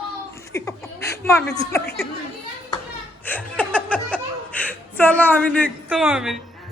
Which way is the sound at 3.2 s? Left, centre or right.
Centre.